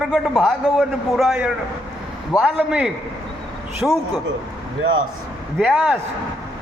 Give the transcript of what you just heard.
પ્રગટ ભાગવત પુરાયણ, વાલ્મીક, શુક, વ્યાસ. વ્યાસ.